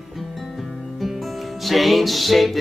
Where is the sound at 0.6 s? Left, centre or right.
Centre.